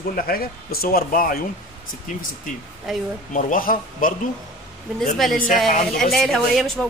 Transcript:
كل حاجة، بس هو 4 عيون 60 في 60. أيوه. مروحة برضو. بالنسبة المساحة عنده بس كده. للقلايه الهوائية مش موجودة.